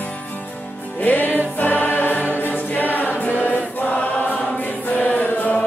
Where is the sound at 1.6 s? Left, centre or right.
Left.